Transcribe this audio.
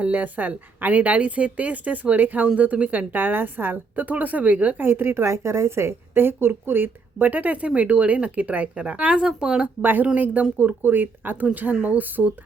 खाल्ले असाल आणि डाळीचे तेच तेच वडे खाऊन जर तुम्ही कंटाळला असाल तर थोडंसं वेगळं काहीतरी ट्राय करायचं आहे, तर हे कुरकुरीत बटाट्याचे मेदूवडे नक्की ट्राय करा. आज आपण बाहेरून एकदम कुरकुरीत, आतून छान मऊसूत.